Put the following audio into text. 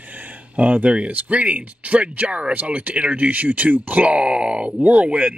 There he is. Greetings, Dread Jarvis. I'd like to introduce you to Claw Whirlwind,